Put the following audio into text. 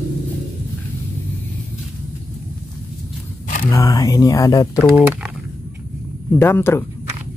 Nah, ini ada truk dump truck.